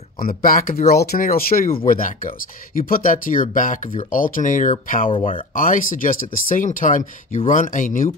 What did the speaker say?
On the back of your alternator, I'll show you where that goes. You put that to your back of your alternator power wire. I suggest at the same time you run a new